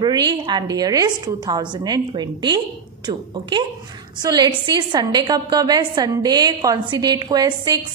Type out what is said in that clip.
And year is 2022. Okay, so let's see Sunday कब कब है। संडे कौन सी डेट को है? 6,